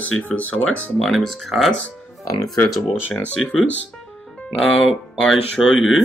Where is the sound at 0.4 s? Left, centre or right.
Left.